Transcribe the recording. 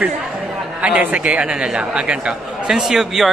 Hindi, sige, ano na lang. Ah, ganito. Since you're